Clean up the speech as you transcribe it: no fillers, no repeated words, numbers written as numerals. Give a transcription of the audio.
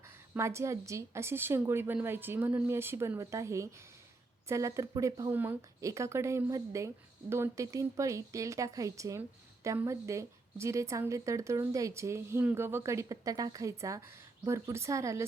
माझी आजी अशी शेंगोळी बनवायची म्हणून मी अशी बनवत आहे. चला तर पुढे पाहू. मग एका कढईमध्ये 2 ते 3 पळी तेल टाकायचे, त्यामध्ये जिरे चांगले तडतडून द्यायचे, हिंग व कढीपत्ता टाकायचा, भरपूर सारा.